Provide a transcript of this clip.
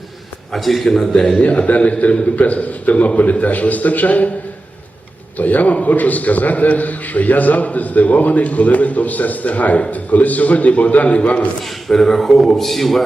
А тільки на денні, а денних імпрез в Тернополі теж вистачає, то я вам хочу сказати, що я завжди здивований, коли ви то все встигаєте. Коли сьогодні Богдан Іванович перераховував всі ваші